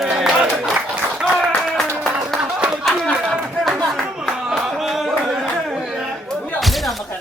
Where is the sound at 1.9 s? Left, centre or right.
Right.